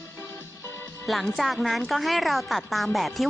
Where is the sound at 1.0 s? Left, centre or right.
Centre.